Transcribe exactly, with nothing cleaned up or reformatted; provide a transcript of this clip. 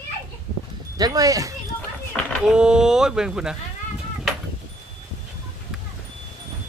จักหน่อย โอ้ยเบิ่งพุ่นนะ